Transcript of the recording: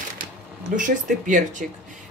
Душистый перчик.